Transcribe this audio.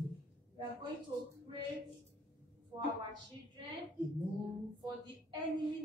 We are going to pray for our children, Amen. For the enemy.